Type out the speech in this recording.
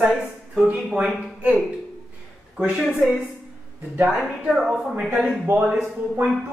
Exercise 13.8. Question says the diameter of a metallic ball is 4.2